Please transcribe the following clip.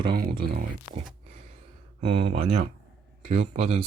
랑 O도 나와 있고 만약 교육받은.